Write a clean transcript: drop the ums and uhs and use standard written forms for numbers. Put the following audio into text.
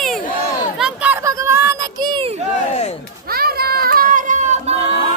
शंकर भगवान की। हर हर।